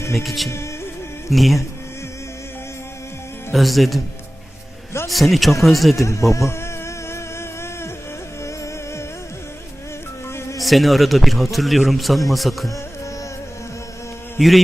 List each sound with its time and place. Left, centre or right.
0.1 s a man's voice: centre
3.5 s a man's voice: centre
5.0 s a man's voice: centre
6.0 s speech: left
6.3 s a sound: left
8.4 s music: left
10.3 s music: left
10.6 s a man's voice: centre
14.3 s a man's voice: centre